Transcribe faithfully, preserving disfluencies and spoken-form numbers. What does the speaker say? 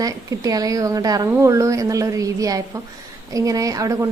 കിട്ടിയാലേ അങ്ങോട്ട് ഇറങ്ങുള്ളൂ എന്നുള്ളൊരു രീതിയായപ്പോൾ ഇങ്ങനെ അവിടെ കൊണ്ട്.